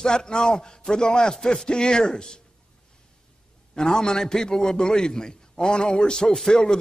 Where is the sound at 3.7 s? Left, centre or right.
Centre.